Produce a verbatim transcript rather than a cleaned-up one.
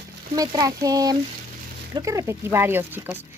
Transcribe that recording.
Me traje, creo que repetí varios, chicos.